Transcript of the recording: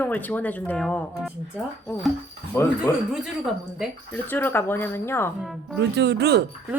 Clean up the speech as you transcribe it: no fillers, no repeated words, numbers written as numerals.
비용을 지원해준대요. 아, 진짜? 어. 뭐? 루주루가 뭔데? 루주루가 뭐냐면요. 루주루.